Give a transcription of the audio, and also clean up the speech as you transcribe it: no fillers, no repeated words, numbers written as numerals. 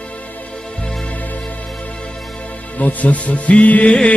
Noćas pije.